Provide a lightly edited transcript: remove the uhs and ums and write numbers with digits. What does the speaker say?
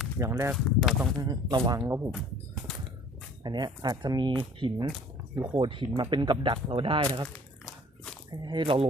อย่างแรกเราต้องระวังครับผม อันเนี้ยอาจจะมีหินหรือโขดหินมาเป็นกับดักเราได้นะครับ ให้เรา